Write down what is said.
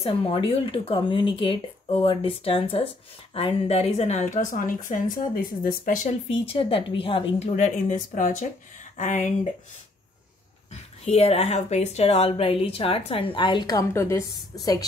A module to communicate over distances, and there is an ultrasonic sensor. This is the special feature that we have included in this project. And here I have pasted all Braille charts, and I'll come to this section.